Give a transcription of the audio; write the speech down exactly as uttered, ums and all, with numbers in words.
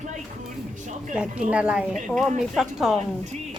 อยากกินอะไร โอ้ มีฟักทอง